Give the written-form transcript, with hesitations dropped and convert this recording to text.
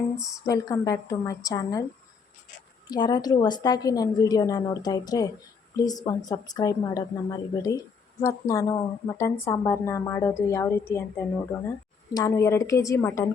Friends, welcome back to my channel. ಯಾರಾದರೂ ಹೊಸ್ದಾಗಿ ನನ್ನ ವೀಡಿಯೋನ ನೋಡ್ತಾ ಇದ್ದರೆ ಪ್ಲೀಸ್ ಒಂದು ಸಬ್ಸ್ಕ್ರೈಬ್ ಮಾಡೋದನ್ನ ಮರಿಬೇಡಿ. ಇವತ್ತು ನಾನು ಮಟನ್ ಸಾಂಬಾರನ್ನ ಮಾಡೋದು ಯಾವ ರೀತಿ ಅಂತ ನೋಡೋಣ. ನಾನು 2 kg mutton.